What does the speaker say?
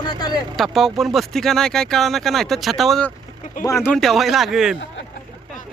टपाव पण बसती का नाही काय कळा का नाही, तर छतावर बांधून ठेवायला लागेल.